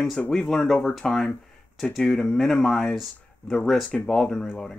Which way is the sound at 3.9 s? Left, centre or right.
Centre.